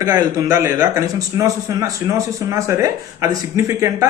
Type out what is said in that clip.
గా వెళ్తుందా లేదా, కనీసం స్టెనోసిస్ ఉన్నా సరే అది సిగ్నిఫికెంటా.